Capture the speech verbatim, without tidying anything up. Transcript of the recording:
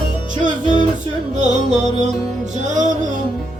Çözülsün dağların canım.